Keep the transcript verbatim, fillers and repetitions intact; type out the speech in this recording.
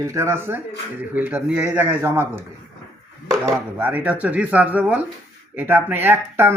Filter আছে, এই যে ফিল্টার নিয়ে এই জায়গায় জমা করবে, জমা করবে। আর এটা হচ্ছে রিচার্জেবল, এটা আপনি একটা।